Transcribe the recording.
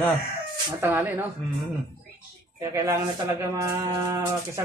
Mga tanghali, no? Mm. Kaya kailangan na talaga makisama.